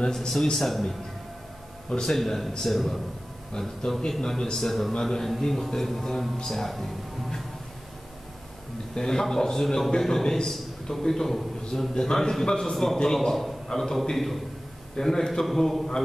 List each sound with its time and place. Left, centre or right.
0.2 s a man's voice: centre
1.9 s a man's voice: centre
2.1 s a man's voice: centre
8.9 s a man's voice: centre